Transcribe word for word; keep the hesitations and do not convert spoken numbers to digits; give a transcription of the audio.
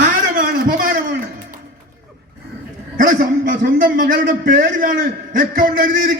മാനമാണ്, അപമാനമാണ്. എടാ, സ്വ- സ്വന്തം മകളുടെ പേരിലാണ് അക്കൗണ്ട് എഴുതിയിരിക്കുന്നത്.